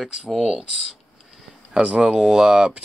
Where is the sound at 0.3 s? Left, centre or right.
Centre.